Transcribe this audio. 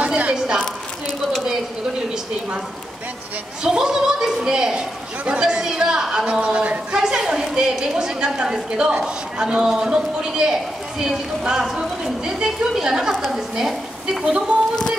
ませんでした。ということで、ちょっとドキドキしています。そもそもですね、私は会社員を経て弁護士になったんですけど、のっぽりで政治とかそういうことに全然興味がなかったんですね。で、子供を産んで